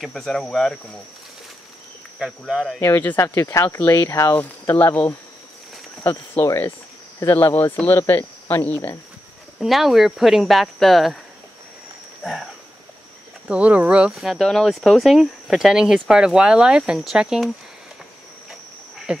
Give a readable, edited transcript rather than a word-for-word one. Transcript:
Que empezar a jugar, como calcular ahí. Yeah, we just have to calculate how the level of the floor is, because the level is a little bit uneven. And now we're putting back the little roof. Now Donald is posing, pretending he's part of wildlife and checking if